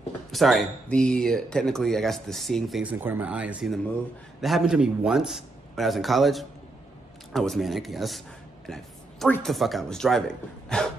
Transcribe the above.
Sorry, technically, I guess the seeing things in the corner of my eye and seeing them move. That happened to me once when I was in college. I was manic, yes, and I freaked the fuck out. I was driving.